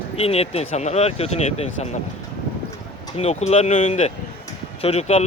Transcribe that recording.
İyi niyetli insanlar var, kötü niyetli insanlar var. Şimdi okulların önünde çocuklarla